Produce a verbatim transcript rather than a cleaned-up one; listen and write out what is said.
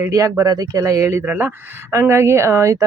ರೆಡಿಯಾಗಿ ಬರೋದಕ್ಕೆಲ್ಲ ಹೇಳಿದ್ರಲ್ಲ, ಹಂಗಾಗಿ ಈ ಥರ.